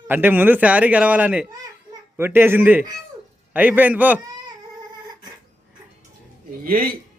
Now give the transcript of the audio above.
అంటే ముందు శారీ గెలవాలని కొట్టేసింది. అయిపోయింది పో. ఏయ్.